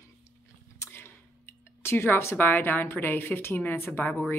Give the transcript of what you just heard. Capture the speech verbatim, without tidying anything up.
Two drops of iodine per day, fifteen minutes of Bible reading.